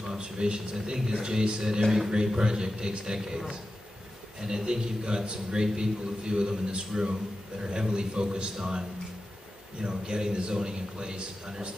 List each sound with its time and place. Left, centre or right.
0.1 s a man's voice: right
4.4 s a man's voice: centre